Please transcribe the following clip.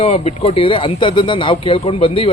ಬಿಟ್ಕೊಟ್ಟಿದ್ರೆ ಅಂಥದ್ದನ್ನ ನಾವು ಕೇಳ್ಕೊಂಡು ಬಂದು.